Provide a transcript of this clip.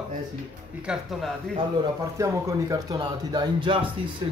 Eh sì. I cartonati. Allora, partiamo con i cartonati da Injustice.